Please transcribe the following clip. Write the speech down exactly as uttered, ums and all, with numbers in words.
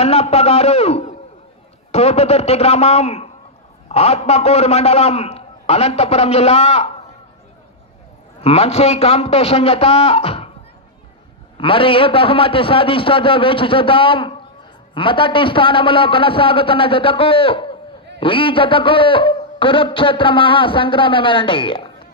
చెన్నప్ప గారు, తోపుదుర్తి గ్రామం, ఆత్మకూరు మండలం, అనంతపురం జిల్లా. మంచి కాంపిటీషన్ జత. మరి ఏ బహుమతి సాధిస్తుందో వేచి చూద్దాం. మొదటి స్థానంలో కొనసాగుతున్న జతకు ఈ జతకు కురుక్షేత్ర మహాసంగ్రామమేనండి.